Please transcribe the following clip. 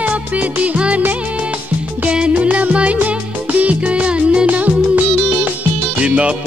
අපේ දිහා නෑ, ගෑනු ළමයි නෑ දීග යන්න නම්. හිනා.